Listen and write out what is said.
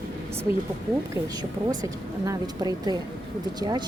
Свої покупки, що просить навіть прийти у дитячий.